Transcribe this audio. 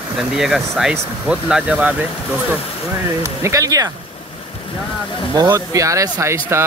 गंदिया का साइज बहुत लाजवाब है दोस्तों, निकल गया, बहुत प्यारे साइज था।